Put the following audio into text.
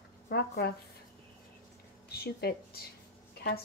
Rockruff, Shuppet,